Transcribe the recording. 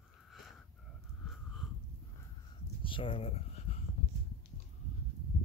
Цара.